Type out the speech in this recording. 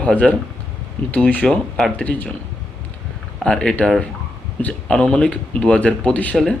হাজার 238 জন। আর এটার যে আনুমানিক 2025 সালে।